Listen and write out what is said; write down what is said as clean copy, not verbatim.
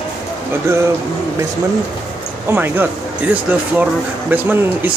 The basement. Oh my god, it is the floor basement is.